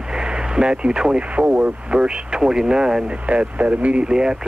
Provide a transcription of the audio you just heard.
Matthew 24, verse 29, that immediately after.